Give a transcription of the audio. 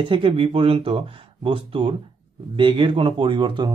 থেকে বি পর্যন্ত বস্তুর বেগের কোনো পরিবর্তন।